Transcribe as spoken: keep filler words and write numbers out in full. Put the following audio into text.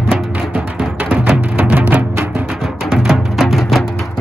(no speech)